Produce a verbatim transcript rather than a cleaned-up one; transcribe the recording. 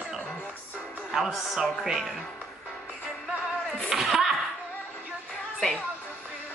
That was so creative. Same.